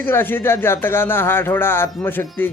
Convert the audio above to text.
राशीच्या जातकांना हा आठवडा आत्मशक्ती.